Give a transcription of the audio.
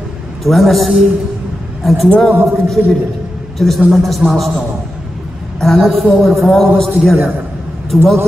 To MSC, and to all who have contributed to this momentous milestone. And I look forward for all of us together to welcome.